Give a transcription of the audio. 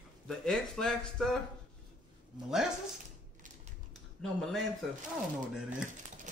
The Ex-Lax stuff. Molasses? No, Mylanta. I don't know what that is.